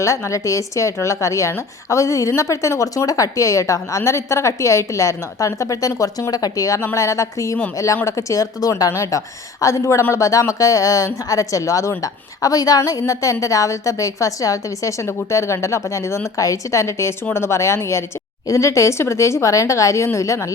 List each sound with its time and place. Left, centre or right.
0.0 s a woman's voice: left
6.7 s a woman's voice: left
8.9 s speech: left
13.4 s speech: left
15.0 s a woman's voice: left